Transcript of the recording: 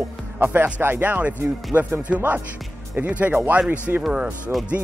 a fast guy down if you lift him too much. If you take a wide receiver or a D